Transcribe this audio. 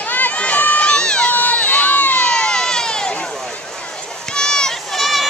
He's like,